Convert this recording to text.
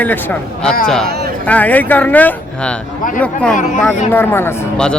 Election. আচ্ছা। হ্যাঁ, এই কারণে লোক কম, বাজার নর্মাল আছে। বাজার।